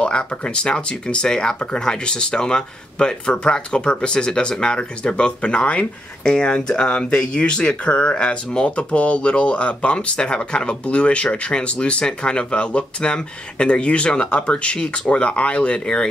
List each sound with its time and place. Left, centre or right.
0.0 s speech: left